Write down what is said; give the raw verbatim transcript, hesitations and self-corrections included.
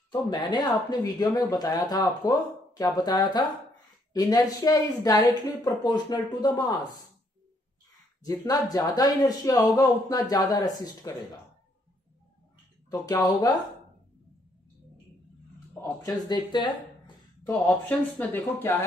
तो मैंने अपने वीडियो में बताया था आपको, क्या बताया था? Inertia is directly proportional to the mass. जितना ज्यादा इनर्शिया होगा उतना ज्यादा रेसिस्ट करेगा। तो क्या होगा? ऑप्शंस देखते हैं। तो ऑप्शंस में देखो क्या है।